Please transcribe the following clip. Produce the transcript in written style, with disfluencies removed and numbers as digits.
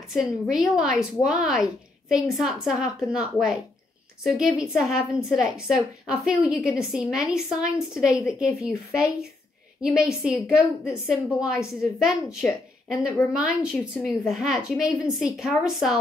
And realize why things had to happen that way. So give it to heaven today. So I feel you're going to see many signs today that give you faith. You may see a goat that symbolizes adventure and that reminds you to move ahead. You may even see carousel.